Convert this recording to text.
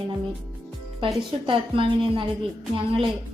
പരിശുദ്ധാത്മാവിനെ നൽകി ഞങ്ങളെ.